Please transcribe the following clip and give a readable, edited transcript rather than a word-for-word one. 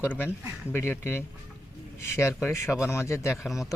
করবেন, ভিডিওটি শেয়ার করে সবার মাঝে দেখার মতো।